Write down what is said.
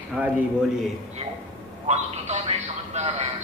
हाँ जी बोलिए। वस्तुता नहीं समझ में आ रहा है।